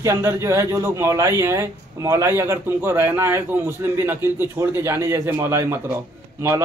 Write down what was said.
के अंदर जो है जो लोग मौलाई हैं, तो मौलाई अगर तुमको रहना है तो मुस्लिम बिन अकील को छोड़ के जाने जैसे मौलाई मत रहो। मौला।